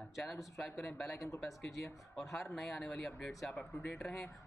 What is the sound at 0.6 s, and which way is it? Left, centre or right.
Speech, centre.